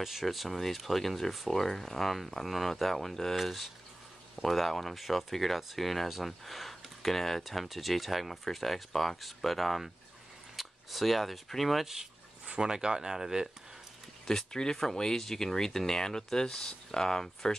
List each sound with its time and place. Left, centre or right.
0.0 s speech: centre
11.8 s speech: centre
14.2 s speech: centre